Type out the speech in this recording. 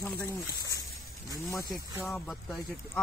Something నిమ్మ చెట్టు, బత్తాయి చెట్టు.